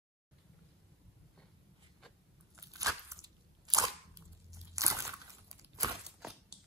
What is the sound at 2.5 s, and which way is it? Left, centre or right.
Crunch, centre.